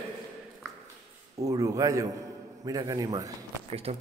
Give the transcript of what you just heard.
Urogallo, mira qué animal, que está.